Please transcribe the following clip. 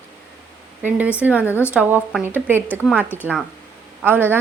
2 whistle வந்ததும் stove off பண்ணிவிட்டு பிளேட்டுக்கு மாற்றிக்கலாம். அவ்வளோதான்.